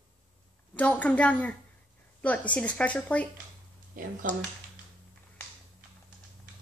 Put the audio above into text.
Don't come down here. Look, you see this pressure plate? Yeah, I'm coming.